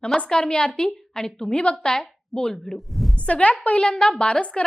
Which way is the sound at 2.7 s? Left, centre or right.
Centre.